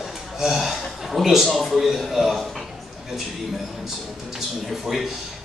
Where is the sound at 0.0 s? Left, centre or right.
Centre.